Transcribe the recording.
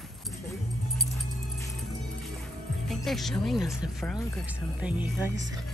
I think they're showing us a frog or something, you guys.